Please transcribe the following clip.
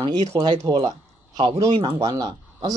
一拖再拖了，好不容易忙完了，但是。